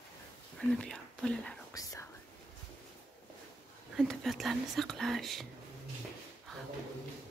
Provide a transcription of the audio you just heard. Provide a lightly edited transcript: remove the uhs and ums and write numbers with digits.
Mana bu yoq bolalar o'qish zali. Adabiyotlarni saqlash.